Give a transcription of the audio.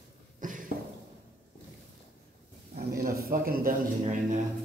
I'm in a fucking dungeon right now.